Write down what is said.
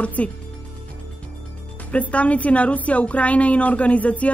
Претставници на Русија, Украина и на Организацијата